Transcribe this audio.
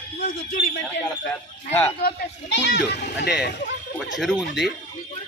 వెనకాల పెద్ద కుండు అంటే ఒక చెరువు ఉంది.